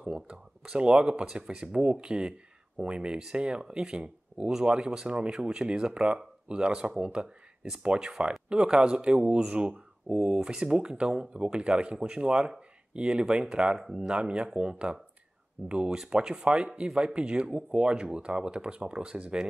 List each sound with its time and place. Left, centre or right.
0.0 s speech: right
14.1 s speech: right